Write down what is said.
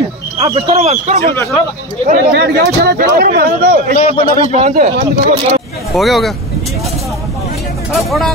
आप करो बंद, करो बंद। बैठ जाओ, चलो, चलो, करो बंद। एक बंदा बीच में। हो गया, हो गया।